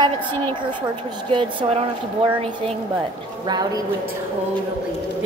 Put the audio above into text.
I haven't seen any curse words, which is good, so I don't have to blur anything, but... Rowdy would totally.